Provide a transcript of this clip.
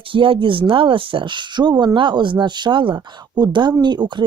Я дізналася, що вона означала у давній